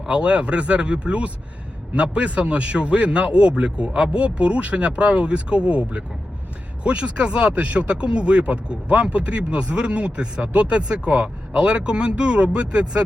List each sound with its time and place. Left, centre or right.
0.0 s speech: right